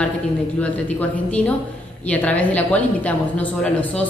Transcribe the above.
Marketing del Club Atlético Argentino y a través de la cual invitamos no solo a los socios.